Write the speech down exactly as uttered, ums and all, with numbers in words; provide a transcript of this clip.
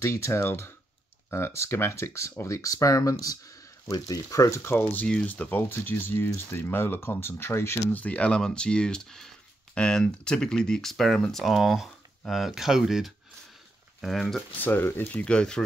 Detailed uh, schematics of the experiments with the protocols used, the voltages used, the molar concentrations, the elements used, and typically the experiments are uh, coded. And so if you go through